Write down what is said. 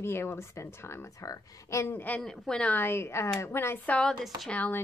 Be able to spend time with her. And when I saw this challenge,